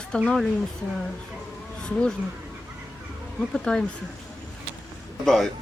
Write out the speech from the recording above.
Восстанавливаемся, сложно, но пытаемся. Да.